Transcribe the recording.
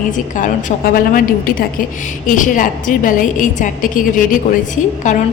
কারণ সকালবেলা আমার ডিউটি থাকে, এসে রাত্রির বেলায় এই 4টে কেক রেডি করেছি, কারণ।